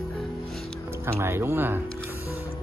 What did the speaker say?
Thằng này đúng là.